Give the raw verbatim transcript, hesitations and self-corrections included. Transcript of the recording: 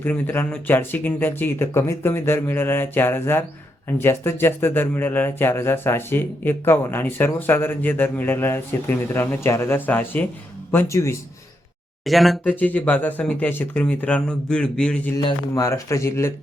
शेतकरी मित्रांनो, चारशे क्विंटलची इथं कमीत कमी दर मिळाला आहे चार हजार आणि जास्तीत जास्त दर मिळाला आहे चार हजार सहाशे एक्कावन्न आणि सर्वसाधारण जे दर मिळाला आहे शेतकरी मित्रांनो, चार हजार सहाशे पंचवीस. त्याच्यानंतरचे जे बाजार समिती आहे शेतकरी मित्रांनो, बीड. बीड जिल्हा ही महाराष्ट्र जिल्ह्यात.